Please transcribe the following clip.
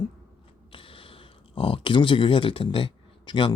기둥 세교를 해야 될 텐데 중요한.